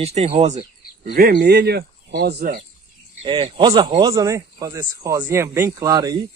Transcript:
A gente tem rosa vermelha, rosa, rosa rosa, né? Rosa, essa rosinha bem clara aí.